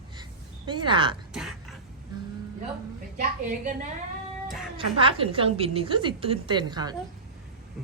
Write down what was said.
นี่ล่ะ เดี๋ยวไปจ้าเองกันนะ คันพาขึ้นเครื่องบินนี่คือสิตื่นเต้นค่ะ